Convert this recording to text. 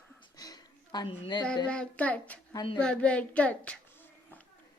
Anne de. Anne. Baba.